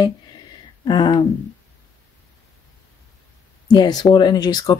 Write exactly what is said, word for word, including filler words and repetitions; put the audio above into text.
Um, yes, water energy, Scorpio.